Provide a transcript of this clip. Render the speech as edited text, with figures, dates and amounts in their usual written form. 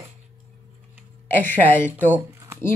È scelto.